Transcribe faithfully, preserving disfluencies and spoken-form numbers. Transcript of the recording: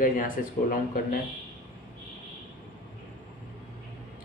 यहाँ से scroll down करना है।